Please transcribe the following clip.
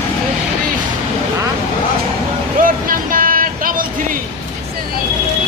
Road number 33।